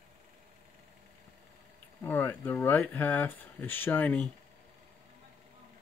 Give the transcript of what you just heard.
Alright, the right half is shiny.